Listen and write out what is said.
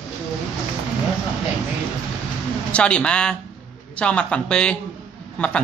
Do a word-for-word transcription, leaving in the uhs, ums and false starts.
Cho điểm A, cho mặt phẳng P, mặt phẳng.